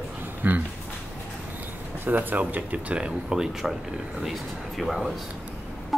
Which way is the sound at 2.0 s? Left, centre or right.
Right.